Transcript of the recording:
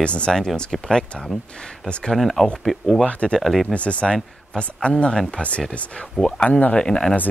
Sein, die uns geprägt haben. Das können auch beobachtete Erlebnisse sein, was anderen passiert ist, wo andere in einer